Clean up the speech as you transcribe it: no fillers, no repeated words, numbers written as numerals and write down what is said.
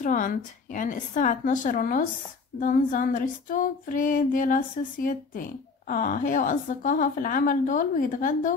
30، يعني الساعة 12:30، dans un resto près de la société. هي وأصدقائها في العمل دول بيتغدوا.